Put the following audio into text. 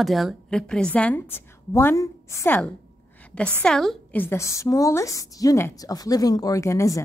Model represent one cell. The cell is the smallest unit of living organism.